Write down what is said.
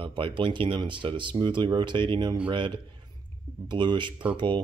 by blinking them instead of smoothly rotating them. Red, bluish purple.